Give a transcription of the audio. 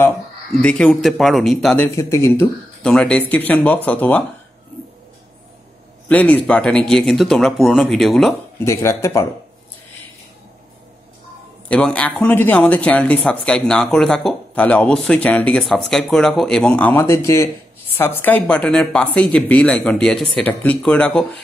দেখে উঠতে পারোনি, তাদের ক্ষেত্রে কিন্তু তোমরা ডেসক্রিপশন বক্স অথবা প্লেলিস্ট বাটনে গিয়ে কিন্তু তোমরা পুরনো ভিডিওগুলো দেখে রাখতে পারো। এবং এখনও যদি আমাদের চ্যানেলটি সাবস্ক্রাইব না করে থাকো, তাহলে অবশ্যই চ্যানেলটিকে সাবস্ক্রাইব করে রাখো এবং আমাদের যে সাবস্ক্রাইব বাটনের পাশেই যে বেল আইকনটি আছে সেটা ক্লিক করে রাখো।